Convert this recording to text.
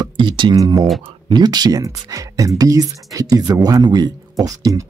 eating more nutrients. And this is one way of